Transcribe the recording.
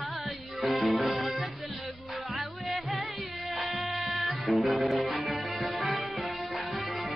Lagu caweeye.